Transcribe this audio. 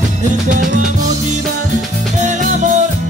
El cual va a motivar el amor.